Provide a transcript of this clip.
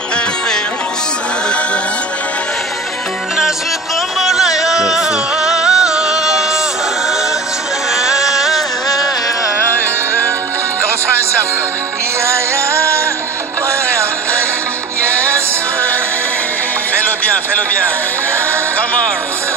Nazwi kombo na yo. Le refrain est simple. Yaya, oyo ya ngai, Yesu. Fais-le bien, fais-le bien. Come on.